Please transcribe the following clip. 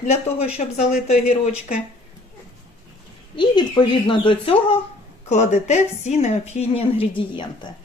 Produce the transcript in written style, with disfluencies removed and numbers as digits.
для того, щоб залити огірочки. І відповідно до цього кладете всі необхідні інгредієнти.